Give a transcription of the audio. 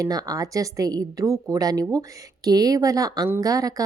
ಆಚರಿಸದೇ ಇದ್ದರೂ ಕೂಡ ನೀವು ಕೇವಲ ಅಂಗಾರಕ.